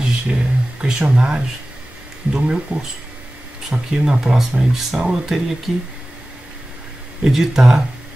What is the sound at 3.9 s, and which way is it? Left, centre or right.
Speech, centre.